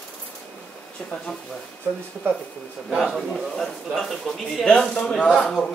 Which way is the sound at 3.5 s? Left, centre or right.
Centre.